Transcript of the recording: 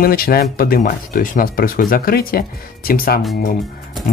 Мы начинаем поднимать, то есть у нас происходит закрытие, тем самым